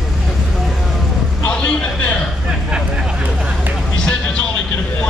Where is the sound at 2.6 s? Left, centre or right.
Centre.